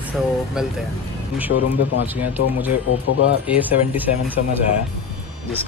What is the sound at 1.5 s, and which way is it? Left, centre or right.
Speech, left.